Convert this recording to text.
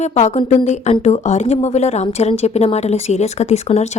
బాగుంటుంది అంటూ ఆరెంజ్ మూవీలో రామ్ చరణ్ చెప్పిన మాటలు సీరియస్గా తీసుకున్నారు.